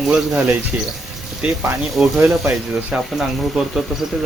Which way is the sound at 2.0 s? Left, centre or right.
Centre.